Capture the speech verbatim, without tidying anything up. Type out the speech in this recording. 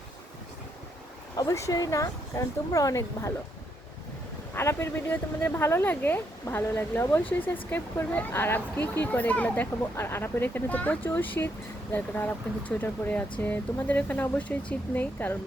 অবশ্যই না, কারণ তোমরা অনেক ভালো। আরাপের ভিডিও তোমাদের ভালো লাগে, ভালো লাগলে অবশ্যই সাবস্ক্রাইব করবে। আরাপ কী কী করে এগুলো দেখাবো। আর আরাপের এখানে তো প্রচুর শীত, যার কারণে আরাপ কিন্তু সোয়েটার পরে আছে। তোমাদের এখানে অবশ্যই শীত নেই, কারণ।